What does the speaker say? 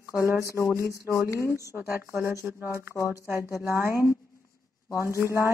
Color slowly, slowly, so that color should not go outside the line, boundary line.